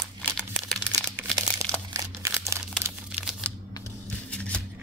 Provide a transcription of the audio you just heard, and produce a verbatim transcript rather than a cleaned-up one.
(no speech)